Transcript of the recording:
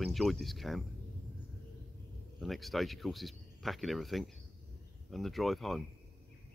Enjoyed this camp. The next stage, of course, is packing everything and the drive home.